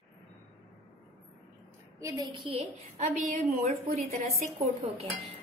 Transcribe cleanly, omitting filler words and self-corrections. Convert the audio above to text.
ये देखिए, अब ये मोल्ड पूरी तरह से कोट हो गया।